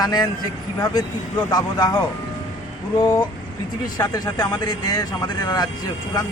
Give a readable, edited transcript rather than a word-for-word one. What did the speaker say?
জানেন যে কিভাবে তীব্র দাবদাহ পুরো পৃথিবীর সাথে সাথে আমাদের এই দেশ, আমাদের এই রাজ্যে চূড়ান্ত।